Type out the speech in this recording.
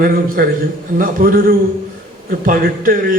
സംസാരിക്കും. എന്നാൽ അപ്പോൾ ഒരു പകിട്ടേറിയ.